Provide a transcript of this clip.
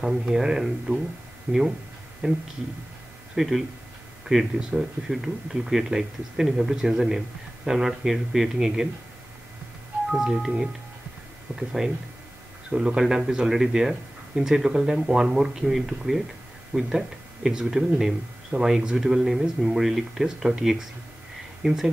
Come here and do new and key. So it will create this. So if you do, it will create like this. Then you have to change the name. So I'm not here creating again, just deleting it. Okay, fine. So local dump is already there. Inside local dump, one more key you need to create with that executable name. So my executable name is memoryleaktest.exe. Inside